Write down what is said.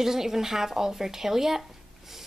She doesn't even have all of her tail yet.